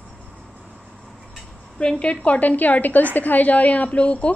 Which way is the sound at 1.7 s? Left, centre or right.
Left.